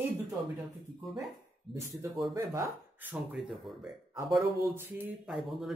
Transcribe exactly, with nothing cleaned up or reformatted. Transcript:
এই দুটো অরবিটালকে কি করবে? মিশ্রিত করবে বা সংকরিত করবে। আবারও বলছি, পাই বন্ধনের।